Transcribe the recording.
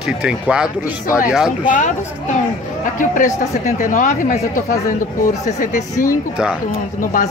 Aqui tem quadros variados? São quadros que estão... Aqui o preço está 79, mas eu estou fazendo por 65 no bazar.